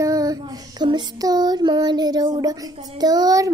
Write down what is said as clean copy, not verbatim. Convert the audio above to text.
Come store مان روڈا ستور.